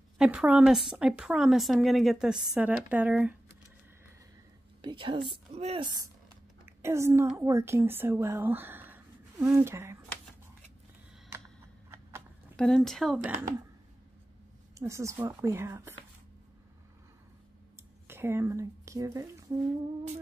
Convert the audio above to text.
I promise I'm going to get this set up better because this is not working so well. Okay. But until then, this is what we have. Okay, I'm going to give it a little.